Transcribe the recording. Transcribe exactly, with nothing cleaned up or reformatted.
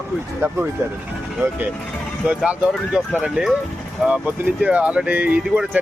తక్కువ ఇచ్చారు. Okay, so చాలా దూరం నుంచి వస్తున్నారండి. ఆ, పొద్దు నుంచి ఆల్రెడీ ఇది కూడా.